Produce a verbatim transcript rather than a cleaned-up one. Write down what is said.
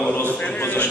Розвитку.